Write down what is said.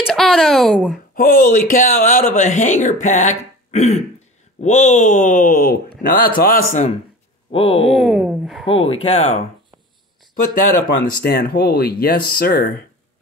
Auto. Holy cow, out of a hanger pack. Whoa, now that's awesome. Whoa, Whoa. Holy cow. Put that up on the stand. Holy yes, sir.